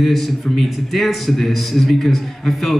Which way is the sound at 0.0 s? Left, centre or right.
Centre.